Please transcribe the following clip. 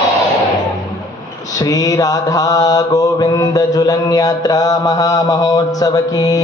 Shri Radha Govind Jhulan Yatra Maha Mahotsav की।